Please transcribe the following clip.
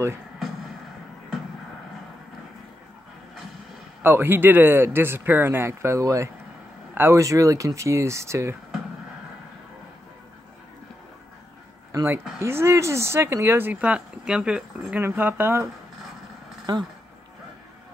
Oh, he did a disappearing act, by the way. I was really confused, too. I'm like, he's there just a second ago. Is he gonna pop out? Oh.